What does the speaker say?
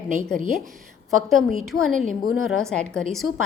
નહીં કરીએ, ફક્ત મીઠું અને લીંબુનો રસ એડ કરીશું.